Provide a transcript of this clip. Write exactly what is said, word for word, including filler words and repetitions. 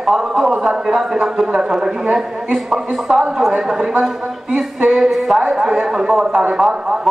और वो दो हज़ार तेरह से अल्हम्दुलिल्लाह चल रही है। इस इस साल जो है तकरीबन तीस से ज़ायद जो है तलबा और तालिबात।